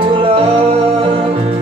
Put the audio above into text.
To love.